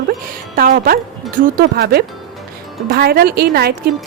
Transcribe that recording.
তাও আবার দ্রুতভাবে। ভাইরাল এই নাইট ক্রিমটি।